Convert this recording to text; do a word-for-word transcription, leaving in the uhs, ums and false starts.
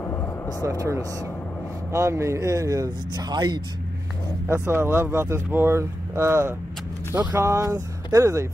This left turn is, I mean, it is tight. That's what I love about this board. Uh, no cons. It is a